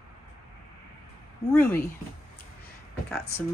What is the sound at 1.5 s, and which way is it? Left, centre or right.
Speech, centre.